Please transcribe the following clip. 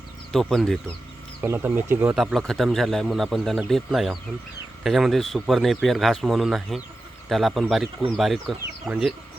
तो पण देतो. पण आता मेथी गवत आपला खतम झाला आहे म्हणून आपण त्यांना देत नाही आहोत. त्याच्यामध्ये सुपर नेपियर घास म्हणून आहे, त्याला आपण बारीक बारीक म्हणजे.